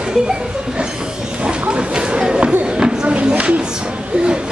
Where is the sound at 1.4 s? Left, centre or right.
Right.